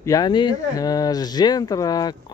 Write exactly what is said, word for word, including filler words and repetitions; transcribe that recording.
Ya'ni Gentra.